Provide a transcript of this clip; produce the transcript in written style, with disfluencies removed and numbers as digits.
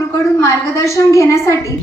कडून मार्गदर्शन घेण्यासाठी.